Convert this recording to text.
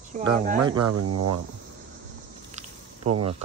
ដឹងមិនបាទវាងាប់ពង។